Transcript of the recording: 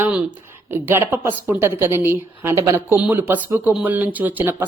గడప పసుపు ఉంటది కదండి, అంటే మన కొమ్ములు, పసుపు కొమ్ముల నుంచి వచ్చిన